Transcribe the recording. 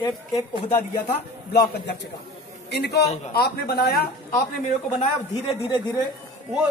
एक ओहदा दिया था ब्लॉक अध्यक्ष का। इनको आपने बनाया, आपने मेरे को बनाया। धीरे धीरे धीरे वो।